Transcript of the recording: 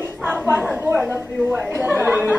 他管很多人的 feel 哎，真的。